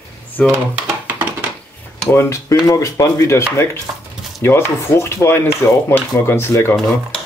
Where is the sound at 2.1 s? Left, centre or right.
Left.